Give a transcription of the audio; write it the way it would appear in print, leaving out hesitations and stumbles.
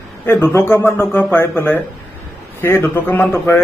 এই দুটকামান টকা পাই পেলাই সেই দুটকামান টকাৰে।